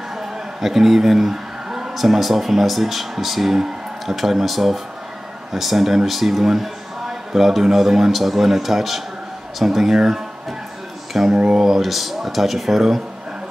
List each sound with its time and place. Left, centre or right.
0.6 s a man's voice: centre
11.8 s a man's voice: centre